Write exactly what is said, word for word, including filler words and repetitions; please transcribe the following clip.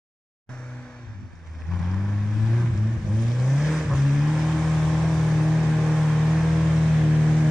(no speech)